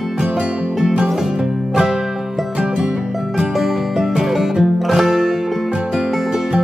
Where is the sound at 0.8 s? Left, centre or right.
Centre.